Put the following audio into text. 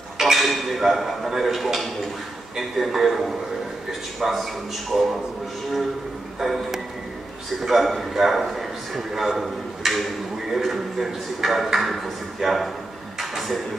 À própria comunidade, à maneira como entenderam este espaço de escola. Hoje tem possibilidade de brincar, tem a possibilidade de ler, tem a possibilidade de fazer teatro, uma série de